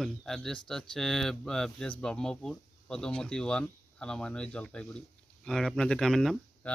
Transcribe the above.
অ্যাড্রেসটা হচ্ছে ভিলেজ ব্রহ্মপুর, পদমতি 1, থানা মাইনারি, জলপাইগুড়ি। আর আপনাদের গ্রামের নাম?